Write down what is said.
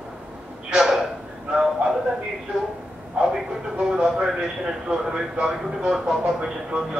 Sure, Bharat. Now, other than these two, are we good to go with authorization and close? Are we good to go with pop-up, which includes the